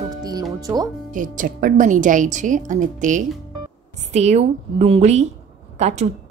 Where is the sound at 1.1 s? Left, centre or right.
Right.